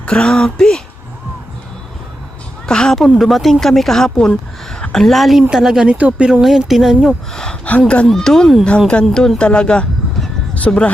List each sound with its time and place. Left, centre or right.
0.0 s speech: centre
2.6 s speech: centre
3.0 s speech: centre
5.9 s speech: right
6.4 s speech: centre
7.6 s speech: left
8.0 s speech: centre